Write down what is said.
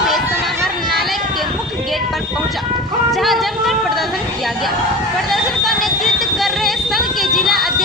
में समाहरणालय के मुख्य गेट पर पहुंचा, जहां जमकर प्रदर्शन किया गया। प्रदर्शन का नेतृत्व कर रहे संघ के जिला अध्यक्ष।